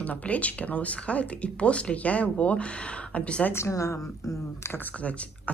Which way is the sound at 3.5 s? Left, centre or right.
Left.